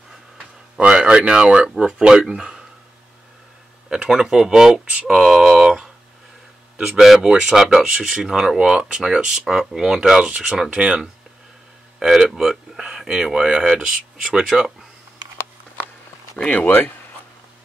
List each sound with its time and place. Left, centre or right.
0.7 s speech: centre
3.9 s speech: centre
5.0 s a sound: centre
6.8 s speech: centre; by 11.0 s right
12.0 s speech: centre
16.4 s speech: left